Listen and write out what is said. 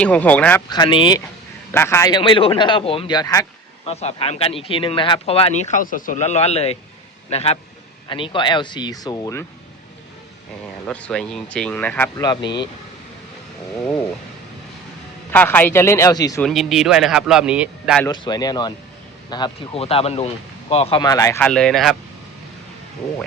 66 นะครับ คันนี้ ราคายังไม่รู้นะครับผมเดี๋ยวทักมาสอบถามกันอีกทีนึงนะครับ เพราะว่าอันนี้เข้าสดๆร้อนๆเลย นะครับ อันนี้ก็ L40 แหมรถสวยจริง ๆ นะครับ รอบนี้ โอ้ ถ้าใครจะเล่น L40 ยินดีด้วยนะครับ รอบนี้ได้รถสวยแน่นอน นะครับ ที่คูโบต้าบันดุงก็เข้ามาหลายคันเลยนะครับ โอ้